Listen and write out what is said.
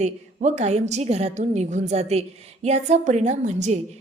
व कायमची घरातून निघून जाते. याचा परिणाम म्हणजे.